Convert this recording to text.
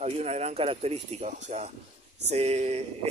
Había una gran característica, o sea, se